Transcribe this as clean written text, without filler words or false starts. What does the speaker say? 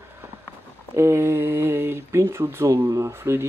E il pinch to zoom.